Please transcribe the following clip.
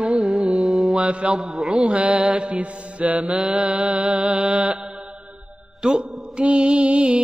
وفرعها في السماء تؤتي.